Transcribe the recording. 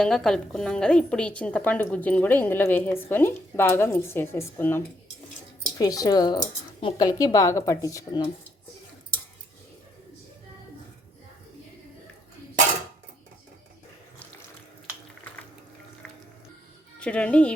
విధంగా కలుపుకున్నాం కదా. ఇప్పుడు ఈ చింతపండు గుజ్జుని కూడా ఇందులో వేసేసుకొని బాగా మిక్స్ చేసేసుకుందాం. ఫిష్ ముక్కలకి బాగా పట్టించుకుందాం. చూడండి, ఈ